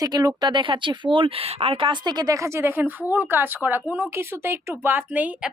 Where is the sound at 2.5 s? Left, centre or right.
Right.